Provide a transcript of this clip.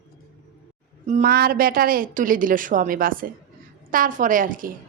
মার বেটারে তুলে দিল স্বামী বাসে। তারপরে আর কি।